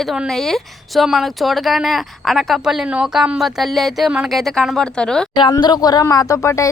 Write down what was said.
ఉన్నాయి. సో మనకు చూడగానే అనకాపల్లి నూకాంబ తల్లి అయితే మనకైతే కనబడతారు. అందరూ కూడా మాతో పాటు.